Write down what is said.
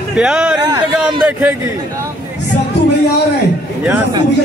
प्यार इंतकाम देखेगी। सत्तू भैया आ रहे हैं। सत्तू भैया।